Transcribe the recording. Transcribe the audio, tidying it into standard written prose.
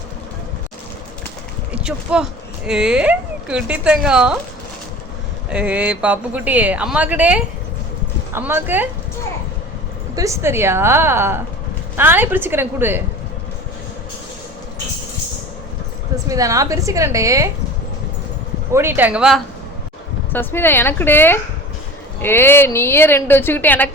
சுப்பா. ஏ குட்டி தங்கம், ஏ பாப்பு குட்டி, அம்மாக்குடே, அம்மாக்கு பிரிச்சு தரியா? நானே பிரிச்சுக்கிறேன், குடு. சஸ்மிதா, நான் பிரிச்சுக்கிறேன்டே. ஓடிட்டாங்க, வா. சஸ்மிதா, எனக்குடே. ஏ நீயே ரெண்டு வச்சுக்கிட்டு எனக்கு.